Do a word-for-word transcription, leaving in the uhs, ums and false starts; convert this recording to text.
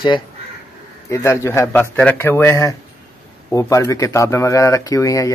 इधर जो है बस्ते रखे हुए हैं, ऊपर भी किताबें वगैरह रखी हुई हैं।